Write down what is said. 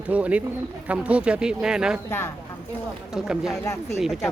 ธูปอันนี้ทำธูปใช่ไหมพี่แม่นะ จ้ะทำ ธูปกำยำ หลากสี สีประจำ